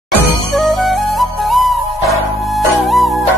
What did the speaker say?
(no speech)